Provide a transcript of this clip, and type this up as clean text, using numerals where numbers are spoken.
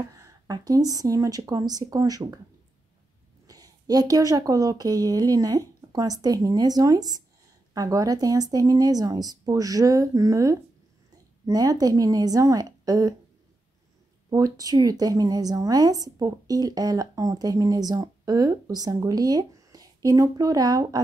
Aqui em cima de como se conjuga. E aqui eu já coloquei ele, né, com as terminaisões. Agora tem as terminaisões. Por je, me, né, a terminaison é E. Por tu, terminaison S. Por il, elle, on, terminaison E, o singulier. E no plural, a